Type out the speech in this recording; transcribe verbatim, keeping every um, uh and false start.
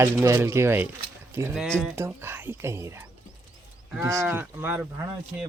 તાજમહેલ કહેવાય. અને તો ખાઈ કઈ રા. આ મારો ભાણો છે.